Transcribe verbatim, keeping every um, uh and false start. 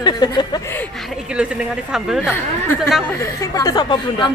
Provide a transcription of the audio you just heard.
Arek iki lho senengane sambel tok. Senang sing pedes apa, Bunda?